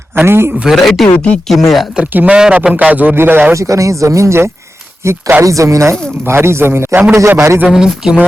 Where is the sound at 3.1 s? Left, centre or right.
Right.